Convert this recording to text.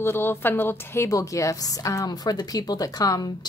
Little fun little table gifts for the people that come.